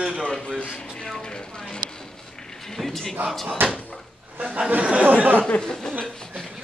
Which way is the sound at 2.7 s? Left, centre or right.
Centre.